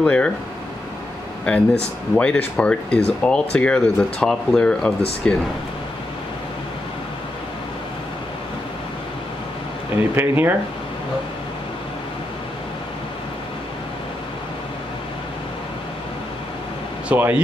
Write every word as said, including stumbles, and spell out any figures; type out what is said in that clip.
Layer, and this whitish part is altogether the top layer of the skin. Any pain here? No. So I